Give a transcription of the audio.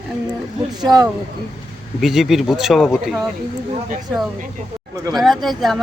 Booth সভাপতি। বিজেপির booth সভাপতি। বিজেপির বুথ সভাপতি। তারা তো।